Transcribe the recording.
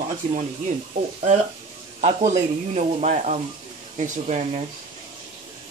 Auntie Money, you oh, Aqua Lady, you know what my Instagram is.